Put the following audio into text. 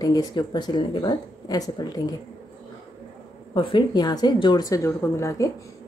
इसके ऊपर सिलने के बाद ऐसे पलटेंगे और फिर यहाँ से जोड़ से जोड़ को मिला के।